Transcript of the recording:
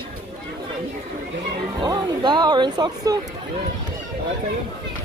Oh, that orange socks too.